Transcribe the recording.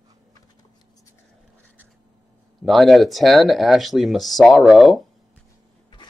9 out of 10, Ashley Massaro.